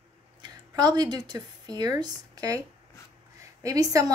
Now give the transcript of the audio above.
Probably due to fears, okay? Maybe someone